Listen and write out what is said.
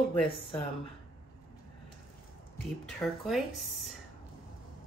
With some deep turquoise.